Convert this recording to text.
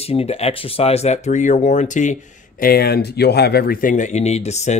You need to exercise that 3-year warranty, and you'll have everything that you need to send.